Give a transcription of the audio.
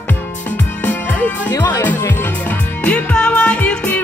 Do you want your drink? The power is.